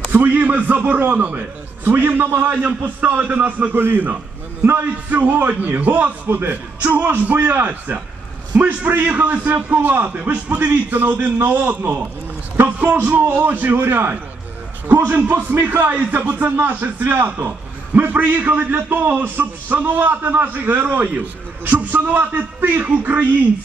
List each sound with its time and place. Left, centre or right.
0.1 s a man's voice: right
2.6 s a man's voice: right